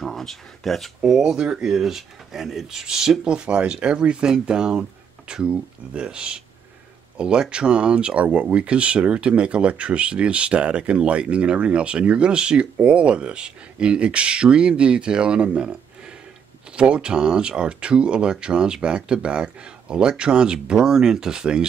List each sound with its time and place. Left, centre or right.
0.0 s speech: centre
1.3 s speech: centre
3.3 s speech: right
16.7 s speech: right